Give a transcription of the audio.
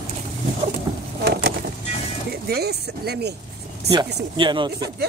This, let me. Yeah, no, it's good.